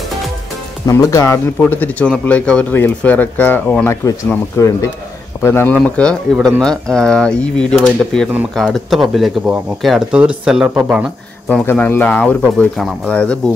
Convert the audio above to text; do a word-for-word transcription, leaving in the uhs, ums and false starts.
നമ്മൾ ഗാർഡനിൽ പോയിട്ട് തിരിച്ചു വന്നപ്പോഴേക്ക് അവർ റിയൽ ഫെയറൊക്കെ ഓണാക്കി വെച്ച് നമുക്ക് വേണ്ടി. അപ്പോൾ എന്നാലും നമുക്ക് ഇവിടുന്ന് ഈ video wind up ചെയ്തിട്ട് നമുക്ക് അടുത്ത പബ്ബിലേക്ക് പോകാം. ഓക്കെ, അടുത്തതൊരു സെല്ലർ പബ്ബാണ്. അപ്പോൾ നമുക്ക് എന്തായാലും ആ ഒരു പബ് പോയി കാണാം. അതായത്.